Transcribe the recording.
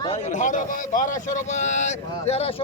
10 रुपये, 1200 रुपये, 1300.